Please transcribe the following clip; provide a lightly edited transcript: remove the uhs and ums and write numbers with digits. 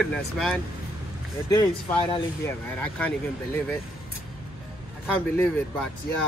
Goodness, man, the day is finally here, man. I can't even believe it. I can't believe it, but yeah.